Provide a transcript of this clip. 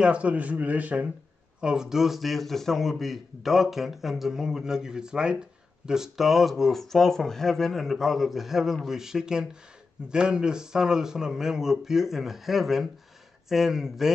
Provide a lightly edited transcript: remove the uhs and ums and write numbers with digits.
After the jubilation of those days, the sun will be darkened, and the moon will not give its light. The stars will fall from heaven, and the powers of the heavens will be shaken. Then the sign of the Son of Man will appear in heaven, and then